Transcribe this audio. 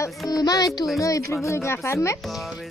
Máme tu nový príbudok na farme.